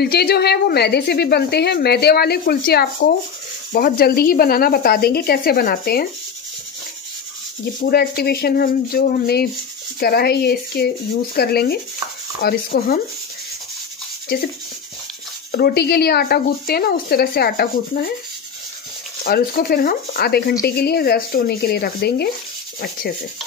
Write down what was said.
कुलचे जो हैं वो मैदे से भी बनते हैं। मैदे वाले कुलचे आपको बहुत जल्दी ही बनाना बता देंगे कैसे बनाते हैं। ये पूरा एक्टिवेशन हम जो हमने करा है ये इसके यूज़ कर लेंगे और इसको हम जैसे रोटी के लिए आटा गूंथते हैं ना, उस तरह से आटा गूंथना है और उसको फिर हम आधे घंटे के लिए रेस्ट होने के लिए रख देंगे अच्छे से।